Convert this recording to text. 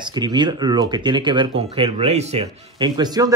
Escribir lo que tiene que ver con Hellblazer. En cuestión de